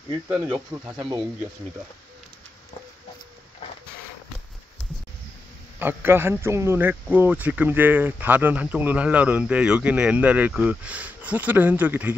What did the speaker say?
일단은 옆으로 다시 한번 옮기겠습니다. 아까 한쪽 눈 했고 지금 이제 다른 한쪽 눈 하려고 그러는데, 여기는 옛날에 그 수술의 흔적이 되게